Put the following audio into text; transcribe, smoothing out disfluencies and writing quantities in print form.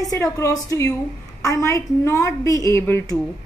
I said across to you, I might not be able to.